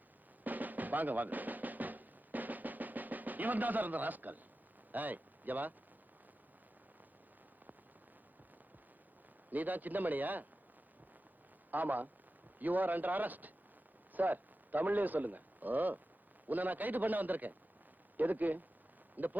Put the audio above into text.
வாங்க வாங்க. இவன் தான் சார் அந்த ராஸ்கல். ஏய், இங்க வா. நீ தான் சின்னமணியா? ஆமா. You are under arrest. Sir, தமிழ்லயே சொல்லுங்க. ஓ, உன்னை நான் கைது பண்ண வந்திருக்கேன். எதுக்கு? இந்த.